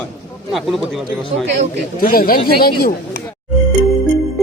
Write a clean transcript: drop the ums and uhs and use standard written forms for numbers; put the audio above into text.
না, কোনো প্রতিবাদ দিবস নয়। ঠিক আছে, thank you, thank you.